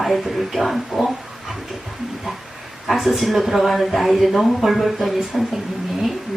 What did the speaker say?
아이들을 껴안고 함께 탑니다. 가스실로 들어가는데 아이들이 너무 벌벌 떠니 선생님이.